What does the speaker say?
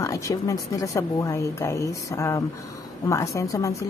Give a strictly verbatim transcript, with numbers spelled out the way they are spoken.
Achievements nila sa buhay, guys. Um, umaasenso man sila.